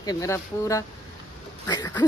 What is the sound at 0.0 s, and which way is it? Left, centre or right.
Speech, centre.